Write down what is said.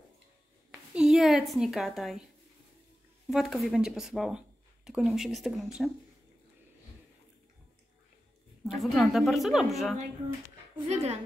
Jedz, nie gadaj. Władkowi będzie pasowało. Tylko nie musi wystygnąć, nie? No, wygląda bardzo dobrze. Wygląda.